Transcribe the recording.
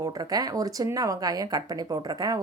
போட்டிருக்கேன். ஒரு சின்ன வெங்காயம் கட் பண்ணி போட்டிருக்கேன்.